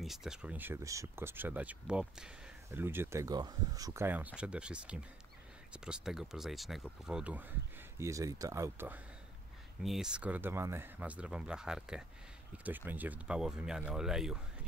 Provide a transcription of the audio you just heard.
Ignis też powinien się dość szybko sprzedać, bo ludzie tego szukają przede wszystkim z prostego, prozaicznego powodu. Jeżeli to auto nie jest skorodowane, ma zdrową blacharkę i ktoś będzie dbał o wymianę oleju i